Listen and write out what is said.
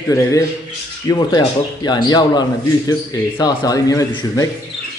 Görevi yumurta yapıp yani yavrularını büyütüp sağ salim yeme düşürmek.